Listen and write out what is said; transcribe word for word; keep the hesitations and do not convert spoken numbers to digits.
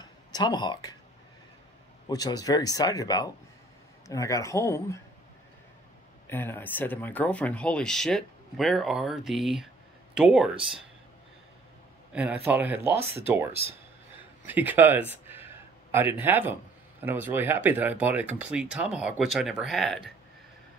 Tomahawk, which I was very excited about. And I got home and I said to my girlfriend, holy shit, where are the doors? And I thought I had lost the doors because I didn't have them. And I was really happy that I bought a complete Tomahawk, which I never had.